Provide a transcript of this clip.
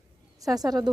Sasarado.